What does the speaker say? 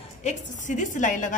एक सीधी सिलाई लगा।